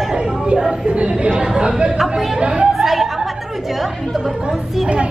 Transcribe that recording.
Apa yang saya amat teruja untuk berkongsi dengan